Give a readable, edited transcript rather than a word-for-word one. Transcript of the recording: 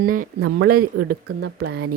നമ്മൾ എടുക്കുന്ന പ്ലാനിങ്.